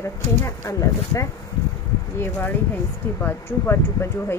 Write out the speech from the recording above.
रखी है अलग से। ये वाली है इसकी बाजू, बाजू पर जो है।